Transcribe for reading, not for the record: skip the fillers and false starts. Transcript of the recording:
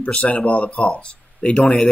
of all the calls. They don't.